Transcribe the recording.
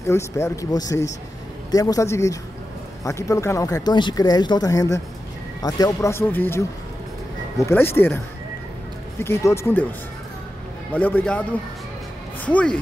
Eu espero que vocês tenham gostado desse vídeo. Aqui pelo canal Cartões de Crédito Alta Renda. Até o próximo vídeo. Vou pela esteira. Fiquem todos com Deus. Valeu, obrigado. Fui!